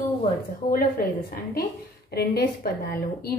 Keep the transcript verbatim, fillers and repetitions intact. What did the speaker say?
Two words, హోలోఫ్రేజెస్ అంటే రెండేసి పదాలు. ఈ.